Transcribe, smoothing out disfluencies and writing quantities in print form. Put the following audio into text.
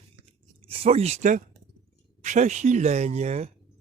Swoiste przesilenie.